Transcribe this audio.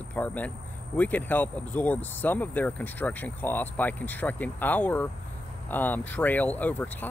Department, we could help absorb some of their construction costs by constructing our trail over top.